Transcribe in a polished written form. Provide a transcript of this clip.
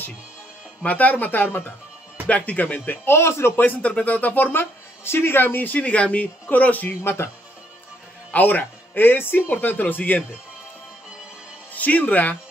Matar, matar, matar. Prácticamente. O si lo puedes interpretar de otra forma, Shinigami, Shinigami, Koroshi, matar. Ahora, es importante lo siguiente. Shinra.